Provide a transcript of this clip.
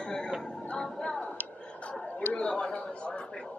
不热的话，上面调。